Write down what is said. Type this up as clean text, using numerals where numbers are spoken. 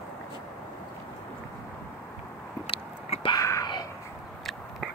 Bow.